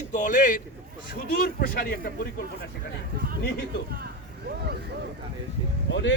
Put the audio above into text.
দলের সুদূর প্রসারী একটা পরিকল্পনা সেখানে নিহিত। অনেক।